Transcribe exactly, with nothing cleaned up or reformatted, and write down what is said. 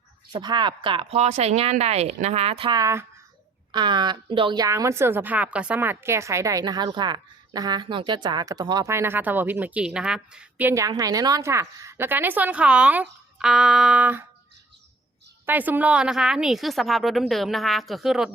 สภาพกะพอใช้งานได้นะคะ ถ้า อ่าดอกยางมันเสื่อมสภาพก็สามารถแก้ไขได้นะคะ ลูกค้านะคะน้องเจ้าจ๋าก็ต้องขออภัยนะคะถ้าว่าผิดเมื่อกี้นะคะ เปลี่ยนยางให้แน่นอนค่ะ แล้วก็ในส่วนของอ่า ใต้ซุ้มล้อนะคะ นี่คือสภาพรถเดิมๆนะคะ ก็คือรถ